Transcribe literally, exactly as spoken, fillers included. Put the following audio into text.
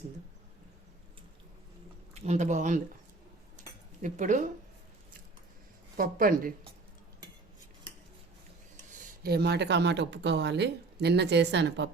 అంత బాగుంది. ఇప్పుడు పప్పు అండి. ఏ మాటకు ఆ మాట ఒప్పుకోవాలి, నిన్న చేశాను పప్పు.